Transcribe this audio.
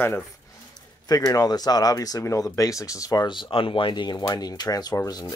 Kind of figuring all this out. Obviously, we know the basics as far as unwinding and winding transformers and